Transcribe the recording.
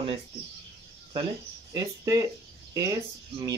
Este, ¿sale? Este es mi.